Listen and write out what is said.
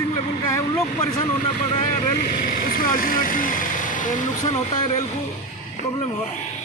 Level का है, उन लोग परेशान होना पड़ रहा है। रेल उसमें अल्टीमेटली नुकसान होता है, रेल को प्रॉब्लम हो रहा है।